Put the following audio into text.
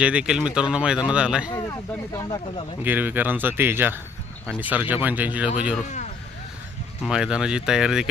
जे देखील मित्रांनो मैदानात आलाय. सुद्धा मित्रांनो दाखल झालाय. गिरवीकरांचा तेजा आणि सर्जा 8500 मैदानाची तयारी देखील.